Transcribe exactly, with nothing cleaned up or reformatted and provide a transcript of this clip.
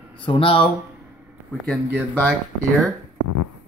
So now we can get back here.